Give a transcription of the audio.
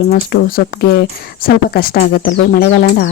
Almost ಸೊಪ್ಪಿಗೆ ಸ್ವಲ್ಪ ಕಷ್ಟ ಆಗುತ್ತಲ್ವ ಮಳೆಗಾಲ ಅಂದರೆ.